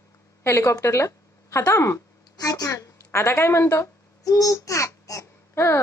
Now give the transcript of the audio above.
हेलिकॉप्टरला? हाताम. हाताम. आता काय म्हणतो? हेलिकॉप्टर. हा.